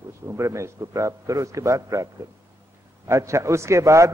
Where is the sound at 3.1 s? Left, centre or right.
Right.